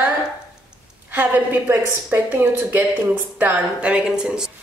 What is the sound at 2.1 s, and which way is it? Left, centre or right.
Speech, right.